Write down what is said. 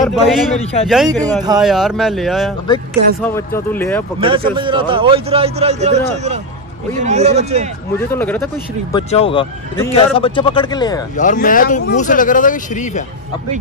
भाई यहीं कहीं था यार, मैं ले आया। अबे कैसा बच्चा तू ले आया पकड़ के। मैं समझ रहा था। ओ इधर आ, इधर आ, इधर आ, बच्चे, इधर आ। ओए, मुझे तो लग रहा था कोई शरीफ बच्चा होगा, ये तो कैसा बच्चा पकड़ के ले आया? यार मैं तो मुंह से लग रहा था कि शरीफ है। अबे।